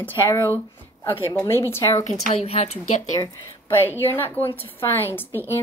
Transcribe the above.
Tarot, okay, well, maybe tarot can tell you how to get there, but you're not going to find the